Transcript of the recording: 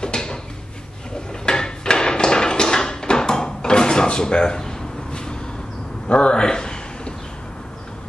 That's not so bad. All right.